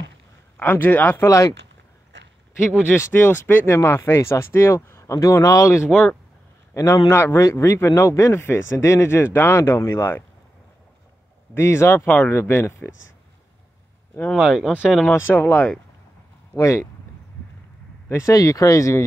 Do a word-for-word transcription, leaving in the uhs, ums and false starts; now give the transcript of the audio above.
I'm just, I feel like people just still spitting in my face. I still, I'm doing all this work and I'm not re- reaping no benefits. And then it just dawned on me, like, these are part of the benefits. And I'm like, I'm saying to myself, like, wait, they say you're crazy when